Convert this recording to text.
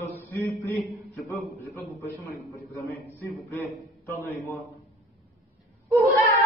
Supplie, je peux vous pécher mon examen, s'il vous plaît, pardonnez-moi. Hurrah!